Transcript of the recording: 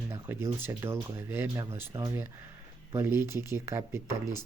Находился долгое время в основе политики капиталистического.